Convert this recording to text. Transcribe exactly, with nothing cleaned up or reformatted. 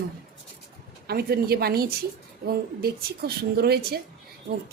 আমি তো নিজে বানিয়েছি এবং দেখছি খুব সুন্দর হয়েছে এবং।